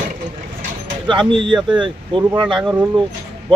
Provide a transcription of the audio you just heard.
এইটো আমি ইয়াতে সৰুৰ পৰা ডাঙৰ হ'লোঁ।